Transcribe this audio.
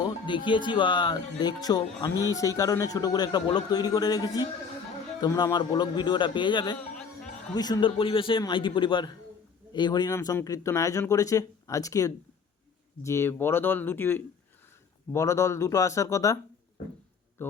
দেখিয়েছি বা দেখছো, আমি সেই কারণে ছোটো করে একটা ব্লগ তৈরি করে রেখেছি, তোমরা আমার ব্লগ ভিডিওটা পেয়ে যাবে। খুবই সুন্দর পরিবেশে মাইতি পরিবার এই হরিনাম সংকীর্তন আয়োজন করেছে। আজকে যে বড় দল দুটো আসার কথা, তো।